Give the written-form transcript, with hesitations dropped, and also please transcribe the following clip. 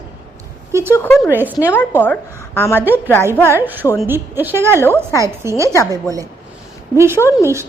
কিছুক্ষণ রেস্ট নেওয়ার পর আমাদের ড্রাইভার সন্দীপ এসে গেল সাইট সিইংয়ে যাবে বলে। ভীষণ মিষ্টি।